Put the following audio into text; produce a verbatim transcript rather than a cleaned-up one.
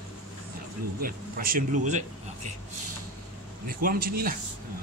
Dark blue kan, Prussian blue, is it? Okay. Lebih kurang macam ni lah.